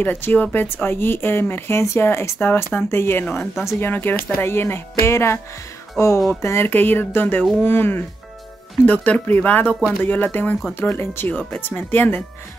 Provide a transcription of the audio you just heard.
Ir a Chivo Pets, allí en emergencia está bastante lleno, entonces yo no quiero estar ahí en espera o tener que ir donde un doctor privado cuando yo la tengo en control en Chivo Pets, ¿me entienden?